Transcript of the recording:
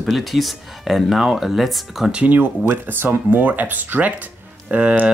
And now let's continue with some more abstract.